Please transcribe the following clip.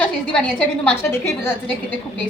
সেজদি বানিয়েছে, কিন্তু মাছটা দেখেই বোঝা যাচ্ছে যে খেতে খুব।